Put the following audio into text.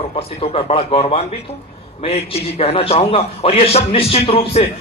उपस्थित होकर बड़ा गौरवान्वित हूं। मैं एक चीज ही कहना चाहूंगा, और ये सब निश्चित रूप से।